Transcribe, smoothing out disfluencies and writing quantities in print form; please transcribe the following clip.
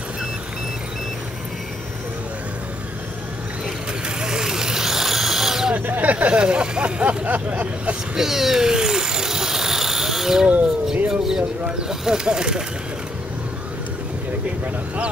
Speed! Whoa. Rear wheel drive. Get a good run up.